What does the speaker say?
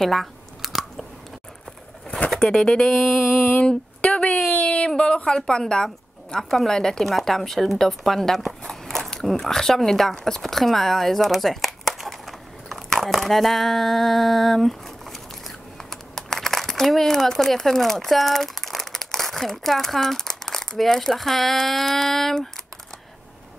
מתחילה. דובים, בוא נאכל פנדה. אף פעם לא ידעתי מה הטעם של דוב פנדה. עכשיו נדע, אז פותחים מהאזור הזה. טה-דה-דה-דם. אם הכל יפה מעוצב, פותחים ככה, ויש לכם.